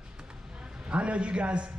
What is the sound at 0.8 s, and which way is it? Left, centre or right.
Speech, right.